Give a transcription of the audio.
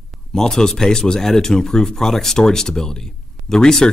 Maltose paste was added to improve product storage stability. The research